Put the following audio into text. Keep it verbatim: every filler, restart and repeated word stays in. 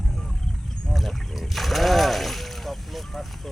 হ্যাঁ।